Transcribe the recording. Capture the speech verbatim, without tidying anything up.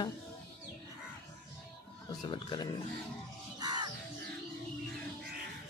तो वेट करेंगे।